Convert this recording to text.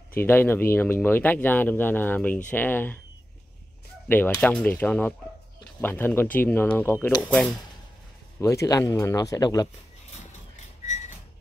Thì đây là vì là mình mới tách ra, đâm ra là mình sẽ để vào trong để cho nó, bản thân con chim nó có cái độ quen với thức ăn mà nó sẽ độc lập.